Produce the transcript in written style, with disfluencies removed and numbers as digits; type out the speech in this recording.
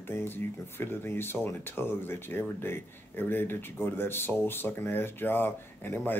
Things you can feel it in your soul, and it tugs at you every day. Every day that you go to that soul-sucking ass job, and it might